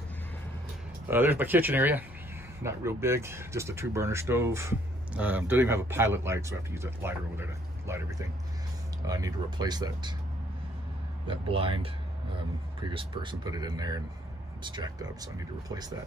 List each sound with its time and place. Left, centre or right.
1.0 s speech: centre
11.2 s speech: centre